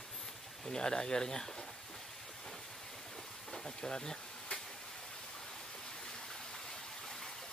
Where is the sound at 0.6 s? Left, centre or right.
Left.